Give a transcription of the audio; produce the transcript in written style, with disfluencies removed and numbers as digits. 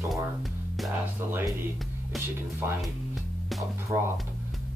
Store to ask the lady if she can find a prop.